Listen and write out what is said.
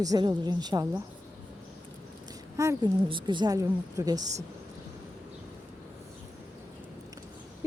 Güzel olur inşallah. Her günümüz güzel ve mutlu geçsin.